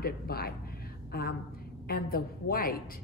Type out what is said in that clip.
By. And the white.